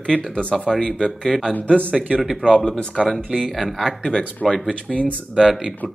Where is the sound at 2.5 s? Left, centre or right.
Centre.